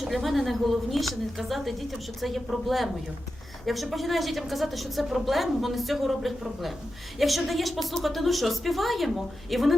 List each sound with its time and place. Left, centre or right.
0.0 s a woman's voice: centre